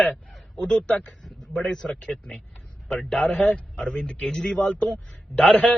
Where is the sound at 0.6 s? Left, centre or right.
Left.